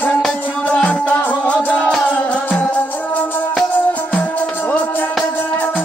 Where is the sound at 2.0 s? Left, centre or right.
Left.